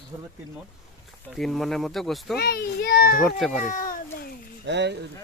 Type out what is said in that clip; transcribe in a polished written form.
ধরবে 3 মণ। 3 মনের মধ্যে গোস্ত ধরতে পারে। এই।